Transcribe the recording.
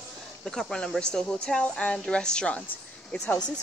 The Copper and Lumberstow Hotel and Restaurant. Its house is